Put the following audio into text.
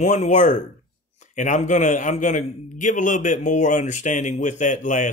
One word. And I'm gonna give a little bit more understanding with that last.